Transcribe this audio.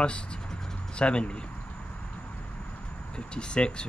Cost 70. 56.